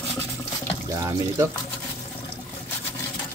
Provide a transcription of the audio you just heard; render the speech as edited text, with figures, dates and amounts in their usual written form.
Dami nito.